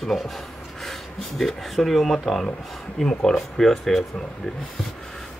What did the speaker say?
ので、それをまた芋から増やしたやつなんでね。